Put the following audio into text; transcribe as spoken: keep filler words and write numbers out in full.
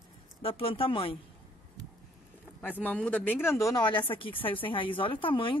da planta mãe. Mas uma muda bem grandona, olha essa aqui que saiu sem raiz, olha o tamanho.